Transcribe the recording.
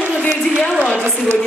Одіяло, адже сьогодні.